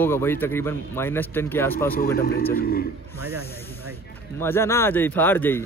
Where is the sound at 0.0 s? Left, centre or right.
Centre.